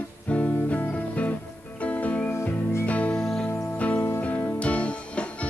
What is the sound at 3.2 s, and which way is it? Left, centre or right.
Music, centre.